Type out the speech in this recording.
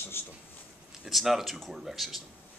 System? It's not a two-quarterback system.